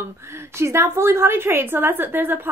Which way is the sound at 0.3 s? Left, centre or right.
Right.